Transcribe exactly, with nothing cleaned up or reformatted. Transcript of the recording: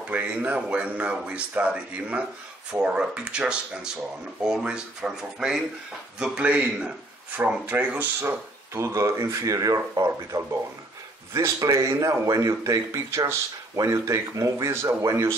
Plane when we study him for pictures and so on. Always Frankfurt plane, the plane from tragus to the inferior orbital bone. This plane, when you take pictures, when you take movies, when you